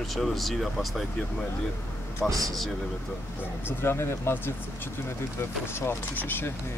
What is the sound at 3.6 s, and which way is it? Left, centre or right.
Speech, left.